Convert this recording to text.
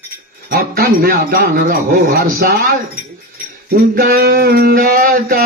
और कन्यादान रहो हर साल गंगा का।